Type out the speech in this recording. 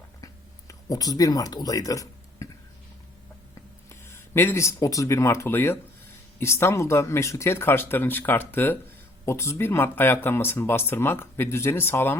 31 Mart olayıdır. Nedir 31 Mart olayı? İstanbul'da meşrutiyet karşıtlarının çıkarttığı 31 Mart ayaklanmasını bastırmak ve düzeni sağlamak.